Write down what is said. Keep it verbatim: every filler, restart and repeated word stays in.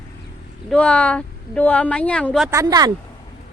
Dua dua manyang, dua tandan.